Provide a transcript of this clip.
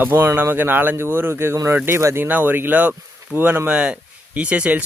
அப்போது நமக்கு 4-5 ஊர் விற்க முன்னாடி பார்த்திங்கன்னா 1 கிலோ பூவை நம்ம ஈஸியாக சேல்ஸ்.